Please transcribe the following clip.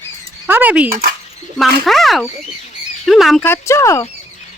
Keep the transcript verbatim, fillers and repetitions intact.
হ্যাঁ বেবি, মাম খাও? তুমি মাম খাচ্ছ?